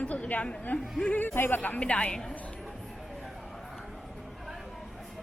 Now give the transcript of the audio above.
Tadı gelmedi. Hayır bakalım bir daha yiyelim.